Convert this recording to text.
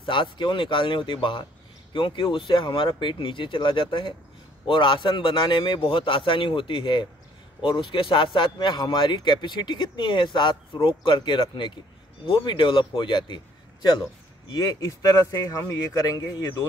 सांस क्यों निकालनी होती है बाहर? क्योंकि उससे हमारा पेट नीचे चला जाता है और आसन बनाने में बहुत आसानी होती है। और उसके साथ साथ में हमारी कैपेसिटी कितनी है सांस रोक करके रखने की, वो भी डेवलप हो जाती है। चलो ये इस तरह से हम ये करेंगे। ये दोनों।